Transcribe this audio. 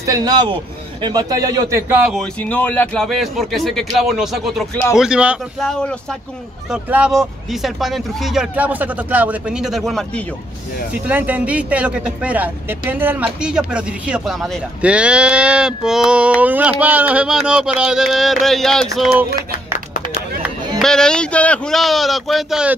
El nabo. En batalla yo te cago, y si no la clavé es porque sé que clavo no saco otro clavo. Última. Otro clavo lo saco otro clavo, dice el pan en Trujillo, el clavo saca otro clavo, dependiendo del buen martillo. Si tú la entendiste, es lo que te espera. Depende del martillo, pero dirigido por la madera. Tiempo. Unas manos, hermano, para DBR y Alzo. Veredicto de jurado a la cuenta de